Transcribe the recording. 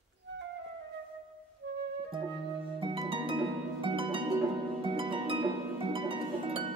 (no speech)